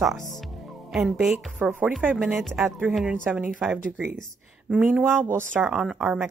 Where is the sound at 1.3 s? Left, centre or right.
Right.